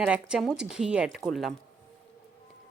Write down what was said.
আর 1 চামচ ঘি অ্যাড করলাম।